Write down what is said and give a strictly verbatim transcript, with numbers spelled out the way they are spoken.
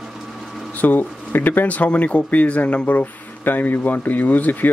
So it depends how many copies and number of time you want to use. If you